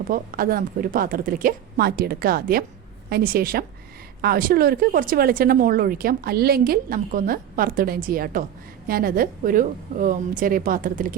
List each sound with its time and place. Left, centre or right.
0.1 s speech: right